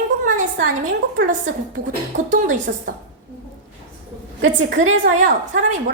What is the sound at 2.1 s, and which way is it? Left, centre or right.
Speech, right.